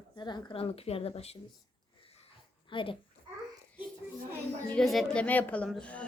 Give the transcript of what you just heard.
Neden karanlık bir yerde başladınız? Haydi. Bir gözetleme yapalım, dur.